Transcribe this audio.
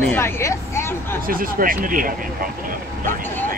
In. It's his discretion to do that.